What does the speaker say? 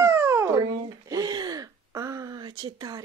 Ah, ce tare!